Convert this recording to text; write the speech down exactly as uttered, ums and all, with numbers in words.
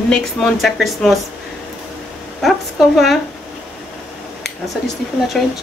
Next month at Christmas. Box cover. That's what this thing full of trench.